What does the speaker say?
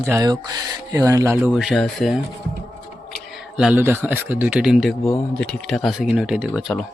যাই হোক, এখানে লালু বসে আছে। লালু দেখো, আজকে দুইটা ডিম দেখবো যে ঠিকঠাক আছে কিনা, ওইটাই দেখবো। চলো।